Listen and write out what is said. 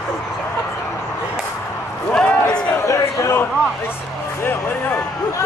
There you go. Yeah, way to go.